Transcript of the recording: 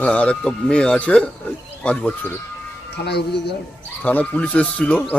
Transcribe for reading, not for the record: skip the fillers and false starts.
হ্যাঁ, আর একটা মেয়ে আছে 5 বছরের। থানায় অভিযোগ জানান? থানায় পুলিশ এসেছিল।